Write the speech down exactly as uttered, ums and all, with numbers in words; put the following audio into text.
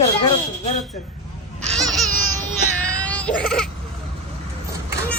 घरात घरात चल.